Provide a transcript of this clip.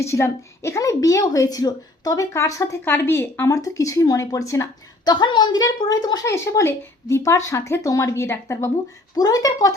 এসেছিলাম, এখানে বিয়েও হয়েছিল, তবে কার সাথে কার বিয়ে আমার তো কিছুই মনে পড়ছে না। তখন মন্দিরের পুরোহিত মশাই এসে বলে, দীপার সাথে তোমার বিয়ে ডাক্তারবাবু। পুরোহিতের কথা।